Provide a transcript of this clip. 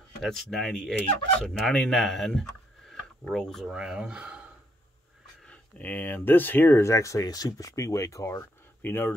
That's 98. So 99 rolls around. And this here is actually a Superspeedway car. If you notice,